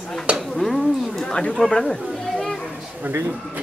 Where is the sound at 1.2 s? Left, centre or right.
Left.